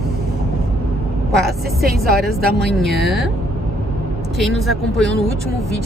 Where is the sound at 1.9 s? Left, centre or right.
Right.